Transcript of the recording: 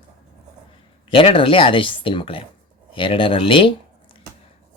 ಎರಡರಲ್ಲಿ ಆದೇಶಿಸ್ತೀನಿ ಮಕ್ಕಳೇ, ಎರಡರಲ್ಲಿ.